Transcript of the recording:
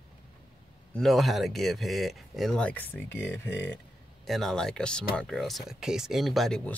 Know how to give head and likes to give head. And I like a smart girl. So in case anybody was